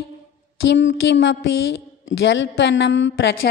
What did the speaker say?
किं किमपि जल्पनं.